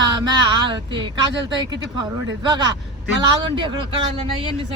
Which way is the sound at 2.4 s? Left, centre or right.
Centre.